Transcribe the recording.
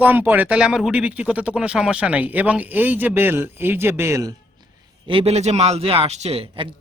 কম পড়ে, তাহলে আমার হুডি বিক্রি করতে তো কোনো সমস্যা নাই। এবং এই যে বেল, এই বেলে যে মাল যে আসছে,